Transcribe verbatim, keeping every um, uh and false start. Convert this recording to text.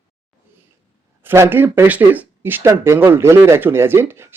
Franklin Prestage eastern Bengal রেলওয়ের একজন agent.